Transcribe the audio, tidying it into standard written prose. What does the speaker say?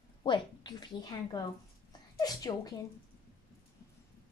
Wait, Goofy, you can't go. Just joking.